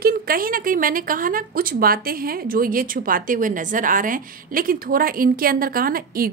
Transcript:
लेकिन कहीं ना कहीं मैंने कहा ना कुछ बातें हैं जो ये छुपाते हुए नजर आ रहे हैं, लेकिन थोड़ा इनके अंदर कहा ना।